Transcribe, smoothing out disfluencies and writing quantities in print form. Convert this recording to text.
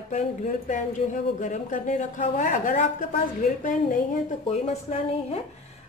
Pan grill pan जो है वो गरम करने रखा हुआ है। अगर आपके पास ग्रिल पैन नहीं है तो कोई मसला नहीं है।